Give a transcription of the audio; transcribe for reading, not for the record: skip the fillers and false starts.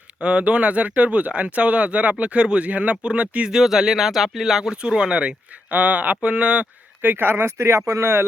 2000 टरबूज आणि 14,000 आपलं खरबूज ह्यांना पूर्ण 30 दिवस झाले ना आज आपली लागवड सुरू होणार आहे. आपण काही कारणास्तरी आपण.